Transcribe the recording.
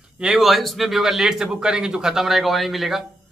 यही वो उसमें भी होगा, लेट से बुक करेंगे जो खत्म रहेगा वो नहीं मिलेगा।